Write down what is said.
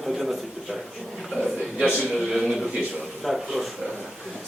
11 питань. Я ще не докінчив. Так, прошу.